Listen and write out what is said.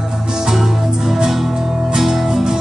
(no speech)